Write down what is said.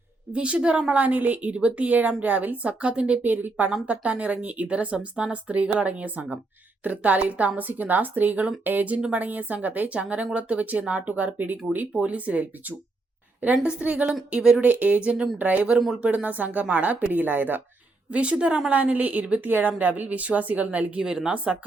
വിശുദ്ധ റമളാനിലെ 27-ാം രാവിൽ സക്കാത്തിന്റെ പേരിൽ പണം തട്ടാനിറങ്ങി ഇതര സംസ്ഥാന സ്ത്രീകളടങ്ങിയ സംഘം. തൃത്താലയിൽ താമസിക്കുന്ന സ്ത്രീകളും ഏജന്റുമടങ്ങിയ സംഘത്തെ ചങ്ങരംകുളത്ത് വെച്ച് നാട്ടുകാർ പിടികൂടി പോലീസിലേൽപ്പിച്ചു. രണ്ട് സ്ത്രീകളും ഇവരുടെ ഏജന്റും ഡ്രൈവറും ഉൾപ്പെടുന്ന സംഘമാണ് പിടിയിലായത്. വിശുദ്ധ റമളാനിലെ 27-ാം രാവിൽ വിശ്വാസികൾ നൽകിവരുന്ന.